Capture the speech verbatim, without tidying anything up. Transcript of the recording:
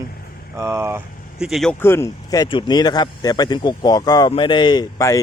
เอ่อที่จะยกขึ้นแค่จุดนี้นะครับ แต่ไปถึงกกอกก็ไม่ได้ไป